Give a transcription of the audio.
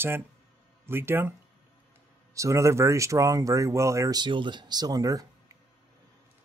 Leak down. So another very strong, very well air sealed cylinder.